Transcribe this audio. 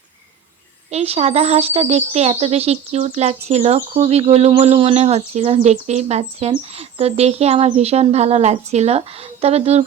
এই সাদা হাঁসটা দেখতে এত বেশি কিউট লাগছিল, খুবই গোলুমলু মনে হচ্ছিল, দেখতেই পাচ্ছেন। তো দেখে আমার ভীষণ ভালো লাগছিল। তবে দূর।